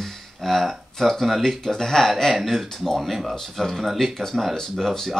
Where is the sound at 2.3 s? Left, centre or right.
Centre.